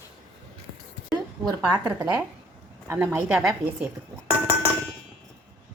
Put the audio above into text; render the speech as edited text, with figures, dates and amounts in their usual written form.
ஒரு பாத்திரத்தில் அந்த மைதாவை அப்படியே சேர்த்துக்குவோம்.